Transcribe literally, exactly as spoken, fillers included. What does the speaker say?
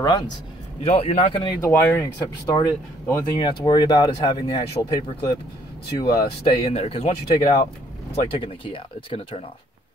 Runs. You don't. You're not gonna need the wiring except to start it. The only thing you have to worry about is having the actual paper clip to uh, stay in there, because once you take it out, it's like taking the key out. It's gonna turn off.